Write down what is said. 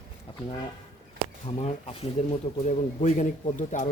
আপনারা খামার আপনাদের মতো করে এবং বৈজ্ঞানিক পদ্ধতি আরও।